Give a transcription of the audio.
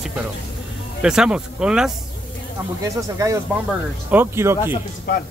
Sí, pero empezamos con las hamburguesas El Gallo's Bomb Burgers. Okidoki. Plaza principal.